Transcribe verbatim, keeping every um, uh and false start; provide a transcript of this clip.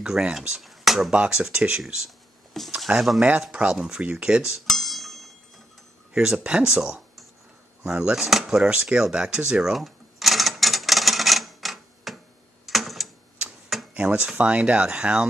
Grams for a box of tissues. I have a math problem for you kids. Here's a pencil. Now let's put our scale back to zero. And let's find out how